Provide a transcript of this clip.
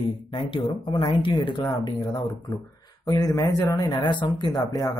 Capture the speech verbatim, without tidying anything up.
Ninety வரும். அப்போ நைன்ட்டியும் எடுக்கலாம் அப்படிங்கிறதான் ஒரு க்ளூ. ஓகே, இது மேஜரான நிறையா சம்க்கு இந்த அப்ளை ஆக.